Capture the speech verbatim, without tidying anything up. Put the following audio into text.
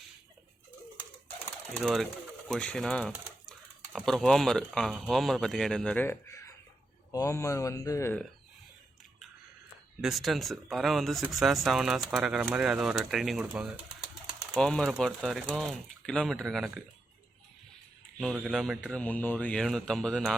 இது ஒரு கொஷினா. அப்புறம் ஹோமர், ஆ ஹோமர் பற்றி கேட்டிருந்தார். ஹோமர் வந்து டிஸ்டன்ஸு பறவை வந்து six hours seven hours பறக்கிற மாதிரி அதோட ட்ரைனிங் கொடுப்பாங்க. ஹோமரை பொறுத்த வரைக்கும் கிலோமீட்டர் கணக்கு, நூறு கிலோமீட்ரு, முந்நூறு, எழுநூற்றம்பது, நா.